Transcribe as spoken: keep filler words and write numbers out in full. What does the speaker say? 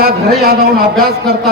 घरी जाऊन अभ्यास करतात.